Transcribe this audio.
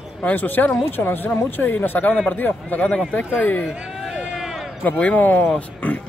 Nos ensuciaron mucho y nos sacaron de partido, nos sacaron de contexto y no pudimos.